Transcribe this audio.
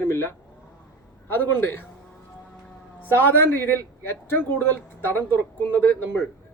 ഇല്ല. അതുകൊണ്ട് സാധാരണ രീതിയിൽ ഏറ്റവും കൂടുതൽ തടം തുറക്കുന്നത് നമ്മൾ.